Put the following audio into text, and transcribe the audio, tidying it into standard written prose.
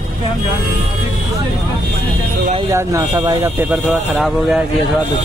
तो गाइस आज नासा भाई का पेपर थोड़ा ख़राब हो गया है, इसलिए थोड़ा।